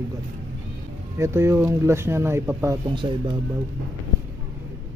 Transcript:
Ito yung glass niya na ipapatong sa ibabaw.